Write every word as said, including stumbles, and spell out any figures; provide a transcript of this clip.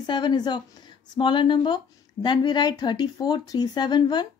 Seven is a smaller number. Then we write thirty-four three seven one.